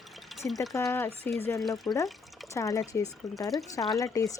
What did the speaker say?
చింతకాయ సీజన్లో కూడా చాలా చేసుకుంటారు. చాలా టేస్ట్.